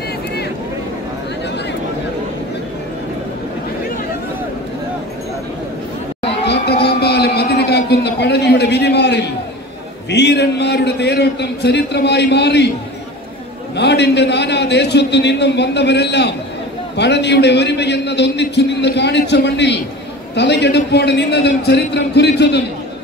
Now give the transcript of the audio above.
കാട്ടകാമ്പാലും അതിര് കാക്കുന്ന പഴനിയുടെ വിരിമാറിൽ വീരന്മാരുടെ തേരോട്ടം ചരിത്രമായി മാറി. നാടിന്റെ നാനാദേശത്തു നിന്നും വന്നവരെല്ലാം പഴനിയുടെ ഒരുമയെന്നതൊന്നിച്ചു നിന്ന് കാണിച്ച മണ്ണിൽ തലയെടുപ്പോടെ നിന്നതും ചരിത്രം കുറിച്ചതും.